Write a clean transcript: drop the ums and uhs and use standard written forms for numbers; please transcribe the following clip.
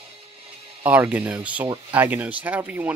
Arganos, or Aganos, however you want